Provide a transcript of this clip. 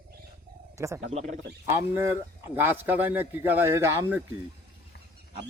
ঠিক আছে। গাছগুলো আপনি কাটাইতেছেন? আমনের গাছ কাটাই না কি কাটাই, এটা আমনে কি?